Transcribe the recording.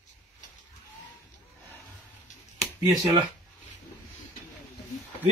Wie is julle?